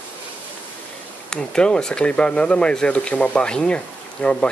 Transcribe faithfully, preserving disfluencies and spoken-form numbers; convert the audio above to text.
Então, essa clay bar nada mais é do que uma barrinha, é uma barrinha.